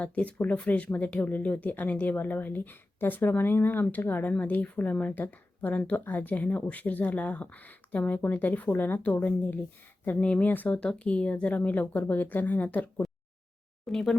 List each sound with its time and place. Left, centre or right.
0.0 s speech: centre
13.8 s speech: centre